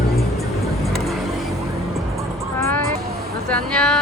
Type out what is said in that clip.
Hi. 안녕.